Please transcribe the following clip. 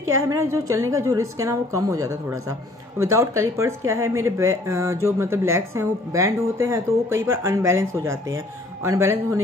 क्या है, मेरा जो चलने का जो रिस्क है ना वो कम हो जाता है थोड़ा सा। विदाउट कैलिपर्स क्या है, मेरे जो मतलब लेग्स हैं वो बैंड होते हैं तो वो कई बार अनबैलेंस हो जाते हैं। अनबैलेंस होने।